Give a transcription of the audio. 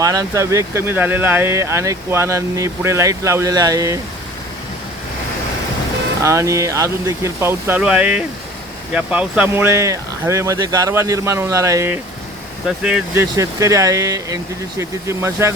वाहनांचा वेग कमी झालेला आहे. अनेक वाहनांनी पुढे लाईट लावलेले आहे आणि अजून देखील पाऊस चालू आहे. या पावसामुळे हवेमध्ये गारवा निर्माण होणार आहे. तसेच जे शेतकरी आहे यांची जी शेतीची मशागत.